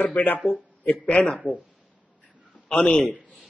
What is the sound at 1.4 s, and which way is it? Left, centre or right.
Speech, left.